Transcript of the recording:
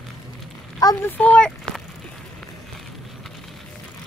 Of the fort.